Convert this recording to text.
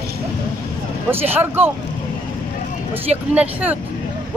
واش يحرقوا؟ واش ياكلنا الحوت؟